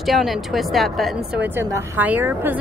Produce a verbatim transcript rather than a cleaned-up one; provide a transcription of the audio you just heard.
Down and twist that button so it's in the higher position.